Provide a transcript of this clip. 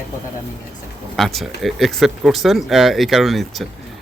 কথাটা আমি অ্যাকসেপ্ট করব। আচ্ছা, একসেপ্ট করছেন, এই কারণে নিচ্ছেন।